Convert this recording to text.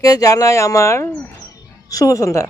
কে জানাই আমার শুভ সন্ধ্যা।